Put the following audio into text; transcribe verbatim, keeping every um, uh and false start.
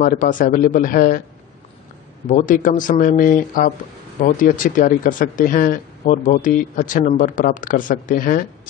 हमारे पास अवेलेबल है। बहुत ही कम समय में आप बहुत ही अच्छी तैयारी कर सकते हैं और बहुत ही अच्छे नंबर प्राप्त कर सकते हैं।